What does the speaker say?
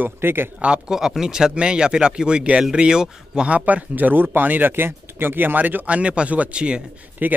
ठीक है, आपको अपनी छत में या फिर आपकी कोई गैलरी हो वहाँ पर ज़रूर पानी रखें, क्योंकि हमारे जो अन्य पशु पक्षी हैं, ठीक है।